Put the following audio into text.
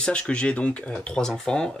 Sache que j'ai donc trois enfants.